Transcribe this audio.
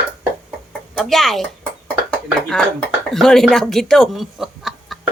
กับยาย เป็นน้ำขี้ต้ม เล่นน้ำขี้ต้ม